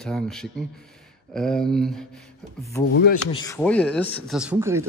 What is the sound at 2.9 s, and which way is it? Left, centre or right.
Speech, left.